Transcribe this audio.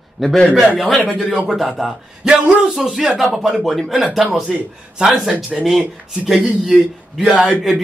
Ne bɛɛ wia. Hwan na bɛgye ne yɔnko taataa? Yɛnhunu nsonsonoeɛ a ɛda papa ne bɔne mu. Ɛna ta no ɔse saa nsɛnkyerɛnne, sika yiyie, dua.